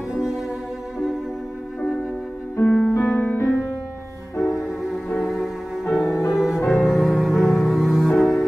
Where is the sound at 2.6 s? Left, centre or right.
Centre.